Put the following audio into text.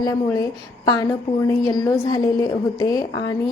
आल्यामुळे पानं पूर्ण येल्लो झालेले होते आणि.